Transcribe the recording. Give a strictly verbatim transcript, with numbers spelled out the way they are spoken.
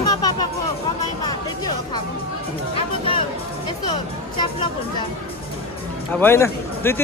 आमा पापाको कमाइमा यति हो खाएको, अब त यस्तो च्याप्लक हुन्छ। अब होइन, दुई।